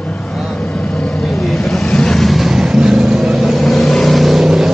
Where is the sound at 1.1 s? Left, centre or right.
Centre.